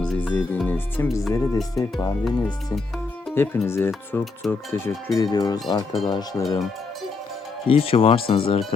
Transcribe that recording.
İzlediğiniz için, bizlere destek verdiğiniz için hepinize çok çok teşekkür ediyoruz arkadaşlarım. İyi ki varsınız arkadaşlar.